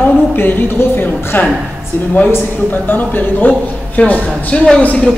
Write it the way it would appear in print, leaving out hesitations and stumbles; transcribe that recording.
Cyclopentano-perhydrophénanthrène. C'est le noyau cyclopentano-perhydrophénanthrène. Ce noyau.